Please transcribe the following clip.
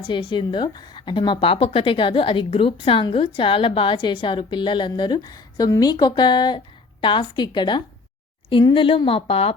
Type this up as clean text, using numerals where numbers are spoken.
చేసిందో. అంటే మా పాప ఒక్కతే కాదు, అది గ్రూప్ సాంగ్, చాలా బాగా చేశారు పిల్లలందరూ. సో మీకు ఒక టాస్క్ ఇక్కడ. ఇందులో మా పాప.